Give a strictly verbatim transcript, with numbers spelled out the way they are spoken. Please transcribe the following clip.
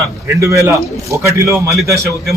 రెండు వేల ఒకటిలో మలిదశ ఉద్యమ.